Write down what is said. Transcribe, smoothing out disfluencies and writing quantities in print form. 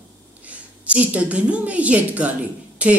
Ծիտը գնում է ետ գալի, թե։